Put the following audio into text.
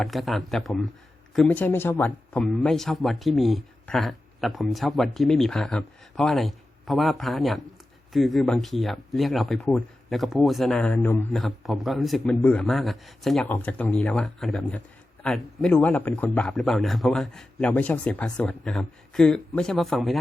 ดก็ตาม แต่ผมคือไม่ใช่ไม่ชอบวัด ผมไม่ชอบวัดที่มีพระ แต่ผมชอบวัดที่ไม่มีพระครับ เพราะอะไร เพราะว่าพระเนี่ย คือบางทีอะเรียกเราไปพูดแล้วก็โฆษณานมนะครับ ผมก็รู้สึกมันเบื่อมากอะฉันอยากออกจากตรงนี้แล้วอะอะไรแบบเนี้ยอาจไม่รู้ว่าเราเป็นคนบาปหรือเปล่านะ เพราะว่าเราไม่ชอบเสียงพระสวดนะครับ คือไม่ใช่ว่าฟังไม่ได้